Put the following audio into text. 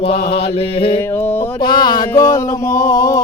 বলে ও পাগল।